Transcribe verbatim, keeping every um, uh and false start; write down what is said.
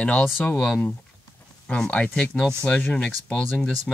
And also, um, um, I take no pleasure in exposing this